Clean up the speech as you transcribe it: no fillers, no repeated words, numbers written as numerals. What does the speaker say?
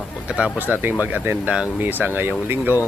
Pagkatapos nating mag-attend ng misa ngayong linggo.